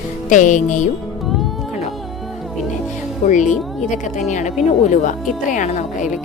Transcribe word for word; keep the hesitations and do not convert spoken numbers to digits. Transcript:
തേങ്ങയും കണ്ടോ, പിന്നെ ഉള്ളിയും ഇതൊക്കെ തന്നെയാണ്. പിന്നെ ഉലുവ, ഇത്രയാണ് നമുക്ക് അതിലേക്ക്.